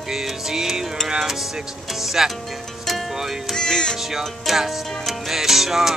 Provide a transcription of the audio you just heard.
Gives you around 60 seconds before you reach your destination.